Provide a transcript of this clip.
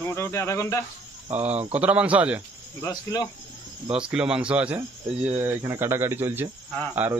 মোটামুটি আধা ঘন্টা। কতটা মাংস আছে? 10 কিলো। 10 কিলো মাংস আছে। এই যে এখানে কাটাকাটি চলছে। হ্যাঁ। আর।